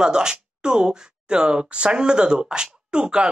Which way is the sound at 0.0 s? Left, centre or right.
Centre.